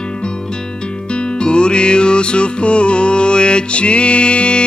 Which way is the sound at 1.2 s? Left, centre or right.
Left.